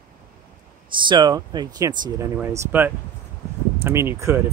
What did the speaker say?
So, you can't see it anyways, but I mean, you could if